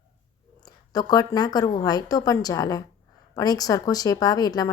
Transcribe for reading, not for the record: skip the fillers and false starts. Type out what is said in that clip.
તો કટ ના કરવું હોય તો પણ ચાલે, પણ એક સરખો શેપ આવે એટલા માટે.